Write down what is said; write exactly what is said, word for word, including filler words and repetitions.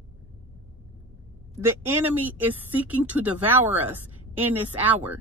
The enemy is seeking to devour us in this hour.